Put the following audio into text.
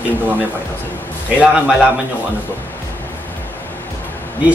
Ito mamaya pakita ko sa inyo. Kailangan malaman nyo kung ano to. This